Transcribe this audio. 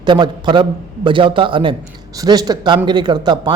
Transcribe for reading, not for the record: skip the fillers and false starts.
તેમજ ફરજ બજાવતા અને શ્રેષ્ઠ કામગીરી કરતા પાંચ.